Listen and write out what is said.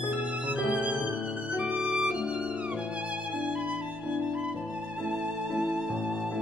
(no speech)